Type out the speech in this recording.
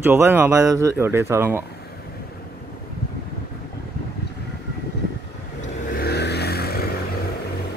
9分航拍的是有列车通过。